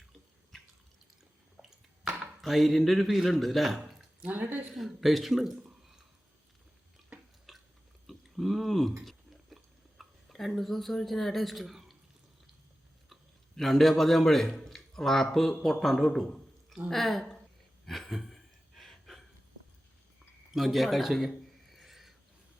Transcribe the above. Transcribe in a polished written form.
തൈരിന്റെ ഒരു ഫീലുണ്ട് അല്ലേ? നല്ല ടേസ്റ്റ് ഉണ്ട്. ടേസ്റ്റ് ഉണ്ട്. രണ്ട് സോസ് ഒഴിക്കുന്ന ടേസ്റ്റ്. രണ്ട് ചപ്പാത്തി ആകുമ്പോഴേ റാപ്പ് പൊട്ടാണ്ട് കിട്ടും. നോക്കിയാ, കഴിച്ചു നോക്കിയാ.